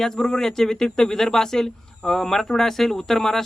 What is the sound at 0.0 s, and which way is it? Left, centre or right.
Speech, centre.